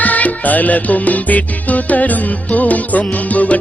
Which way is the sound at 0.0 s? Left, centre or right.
Left.